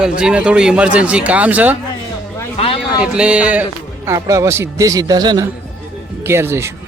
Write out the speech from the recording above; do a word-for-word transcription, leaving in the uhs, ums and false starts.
ગલજીને થોડું ઇમરજન્સી કામ છે, એટલે આપણે હવે સીધે સીધા છે ને ઘેર જઈશું.